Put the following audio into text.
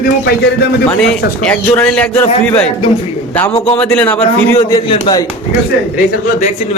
দেবো, পাইকারি দামে দেবো। মানে এক জোড়া নিলে এক জোড়া ফ্রি ভাই। একদম ফ্রি। দামও কমে দিলেন, আবার ফ্রিও দিয়ে দিলেন ভাই। ঠিক আছে। রেসার গুলো দেখছেন।